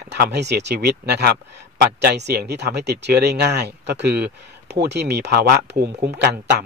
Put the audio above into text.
ทำให้เสียชีวิตนะครับ ปัจจัยเสี่ยงที่ทำให้ติดเชื้อได้ง่าย ก็คือผู้ที่มีภาวะภูมิคุ้มกันต่ำ